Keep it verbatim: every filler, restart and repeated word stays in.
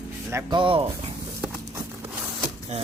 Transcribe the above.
แล้วก็